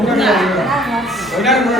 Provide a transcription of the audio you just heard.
கொஞ்ச நேரம்.